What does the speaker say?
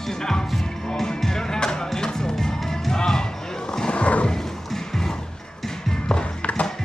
I don't have an insole. Oh.